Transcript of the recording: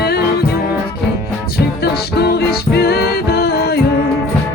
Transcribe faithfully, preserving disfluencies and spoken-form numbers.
Zieloniutki, trzy ptaszkowie śpiewają.